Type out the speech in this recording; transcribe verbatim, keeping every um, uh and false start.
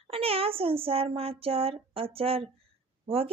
અને આ સંસારમાં ચર અચર વગેરે.